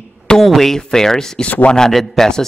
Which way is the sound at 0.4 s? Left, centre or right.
Centre.